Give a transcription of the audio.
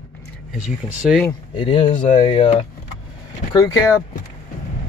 As you can see, it is a crew cab.